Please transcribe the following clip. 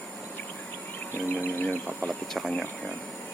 Yun, yun, yun, yun. Papalapit sa kanya. Yan.